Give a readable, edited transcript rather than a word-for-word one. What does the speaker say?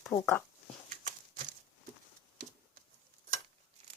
부각.